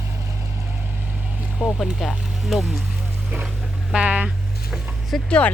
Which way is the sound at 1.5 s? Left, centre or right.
Centre.